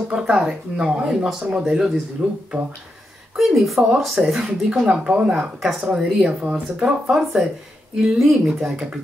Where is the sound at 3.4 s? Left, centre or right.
Centre.